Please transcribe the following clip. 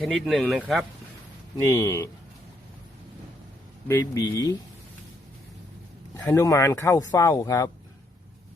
ชนิดหนึ่งนะครับ นี่ เบบี หนุมานเข้าเฝ้าครับ